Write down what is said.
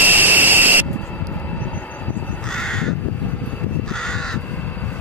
(no speech)